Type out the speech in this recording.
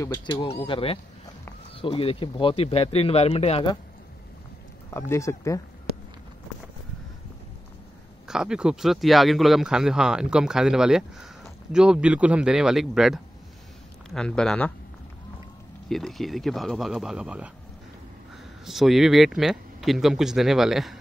बच्चे को वो कर रहे हैं। सो ये देखिए बहुत ही बेहतरीन इन्वायरमेंट है यहाँ का, आप देख सकते हैं काफ़ी खूबसूरत। ये आगे इनको लगा हम खाने, हाँ इनको हम खाने देने वाले हैं, जो बिल्कुल हम देने वाले एक bread and banana. ये देखिए, देखिए भागा भागा भागा भागा। सो ये भी वेट में है कि इनको हम कुछ देने वाले हैं।